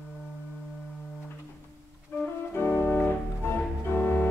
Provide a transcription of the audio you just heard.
(no speech)